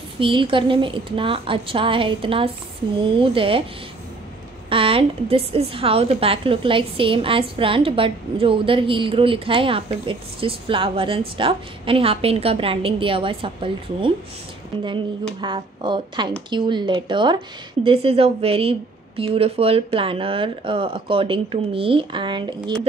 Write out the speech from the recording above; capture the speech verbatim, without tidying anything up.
Feel करने में इतना अच्छा है, इतना स्मूथ है। And this is how the back look like, same as front, but जो उधर हील ग्रो लिखा है, यहाँ पे it's just flower and stuff, and यहाँ पे इनका ब्रांडिंग दिया हुआ है supple room. And then you have a thank you letter. This is a very beautiful planner uh, according to me, and ये।